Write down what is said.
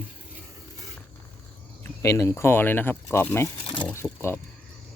ไปหนึ่งข้อเลยนะครับ กรอบไหมโอ้สุกกรอบ